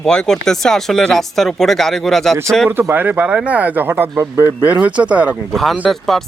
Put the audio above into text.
ভয় করতেছে, আসলে রাস্তার উপরে গাড়ি ঘোড়া যাচ্ছে। এসব গরু তো বাইরে বাড়ায় না, যে হঠাৎ বের হয়েছে তাই এরকম করতেছে। 100।